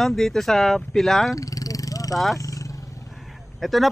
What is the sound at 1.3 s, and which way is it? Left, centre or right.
Vehicle, left.